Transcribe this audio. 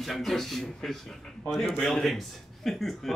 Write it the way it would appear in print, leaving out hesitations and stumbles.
相不行不行，完全不用 Teams。